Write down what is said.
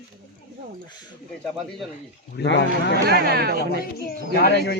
চাপা দিয়েছো নাকি?